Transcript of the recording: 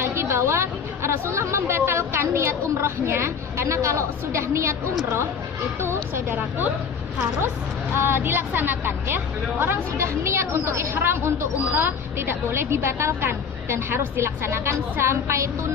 Lagi bahwa Rasulullah membatalkan niat umrohnya, karena kalau sudah niat umroh itu, saudaraku, harus dilaksanakan ya. Orang sudah niat untuk ihram untuk umroh tidak boleh dibatalkan dan harus dilaksanakan sampai tuntas.